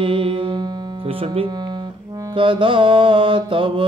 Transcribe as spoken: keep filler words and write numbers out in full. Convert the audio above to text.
So it should be Kada Tava.